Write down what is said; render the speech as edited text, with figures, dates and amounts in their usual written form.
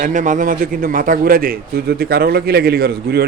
এমনি মাঝে মাঝে কিন্তু মাথা ঘুরে দে, তুই যদি কারো কিলা গেলি করস ঘুরে।